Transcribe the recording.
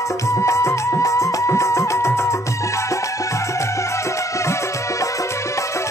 (no speech)